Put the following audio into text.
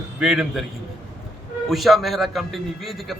వేయడం జరిగింది. ఉషా మెహ్రా కమిటీ నివేదిక.